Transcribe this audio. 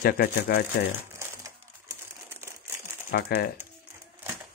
Jaga-jaga aja ya, pakai.